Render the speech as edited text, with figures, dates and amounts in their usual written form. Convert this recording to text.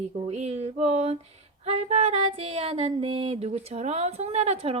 그리고 일본 활발하지 않았네. 누구처럼? 송나라처럼.